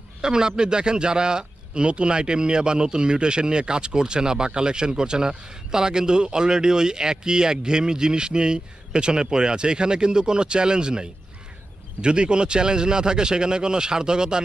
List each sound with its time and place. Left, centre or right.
0.2 s speech: right